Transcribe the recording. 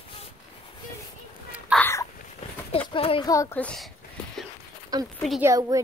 It's very hard because I'm videoing.